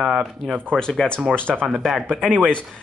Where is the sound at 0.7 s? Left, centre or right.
Centre.